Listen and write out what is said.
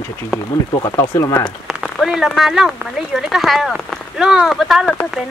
Nrhiav tswv yim muab nws tua kom tau xwb los mas. Ua li los mas Looj, mam li yuav li koj hais os. Looj, puas tab los txog pem.